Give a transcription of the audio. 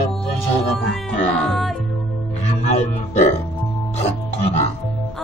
나쁜 사람일까요? 이명박, 박근혜.